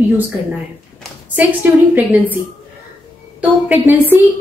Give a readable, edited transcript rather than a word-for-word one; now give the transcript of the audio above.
Use करना है। Sex during pregnancy, तो प्रेगनेंसी